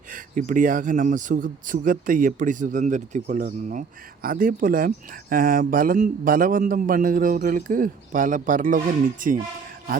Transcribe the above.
இப்படியாக நம்ம சுகத்தை எப்படி சுதந்திரித்து கொள்ளணும். அதே போல் பலவந்தம் பண்ணுகிறவர்களுக்கு பரலோகம் நிச்சயம்.